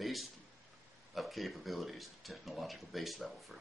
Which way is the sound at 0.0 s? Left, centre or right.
Centre.